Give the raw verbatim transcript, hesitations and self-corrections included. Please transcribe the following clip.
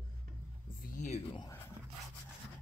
View.